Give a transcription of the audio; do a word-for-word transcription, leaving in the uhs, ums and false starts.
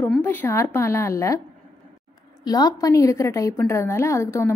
ரொம்ப ஷார்ப்பாலாம் இல்லை, லாக் பண்ணி இழுக்கிற டைப்புன்றதுனால அதுக்கு தகுந்த.